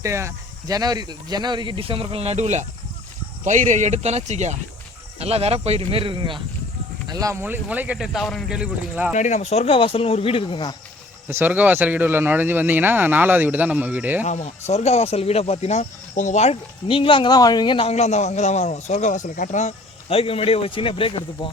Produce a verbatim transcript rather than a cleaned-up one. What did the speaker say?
ஜனவரி ஜனவரிக்கு டிசம்பருக்கு நடுவில் பயிரை எடுத்தோன்னா வச்சுக்க, நல்லா வேற பயிர் மாரி இருக்குங்க. நல்லா முளை முளைக்கட்டை தாவரம்னு கேள்விப்பட்டிருக்கீங்களா? முன்னாடி நம்ம சொர்க்க வாசல்னு ஒரு வீடு இருக்குங்க. இந்த சொர்க்கவாசல் வீடு உள்ள நுழைஞ்சு வந்தீங்கன்னா நாலாவது வீடு தான் நம்ம வீடு. ஆமாம், சொர்க்க வாசல் வீடை பார்த்தீங்கன்னா உங்கள் வாழ்க்கை நீங்களும் அங்கே தான் வாழ்வீங்க, நாங்களும் அந்த அங்கே தான் வாழ்வோம். சொர்க்க வாசலை காட்டுறோம். அதுக்கு முன்னாடி ஒரு சின்ன பிரேக் எடுத்துப்போம்.